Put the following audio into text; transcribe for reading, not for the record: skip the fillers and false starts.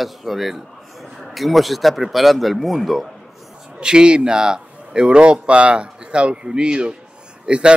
Sobre cómo se está preparando el mundo. China, Europa, Estados Unidos están.